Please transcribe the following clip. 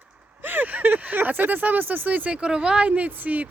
А це те саме стосується і коровайниці.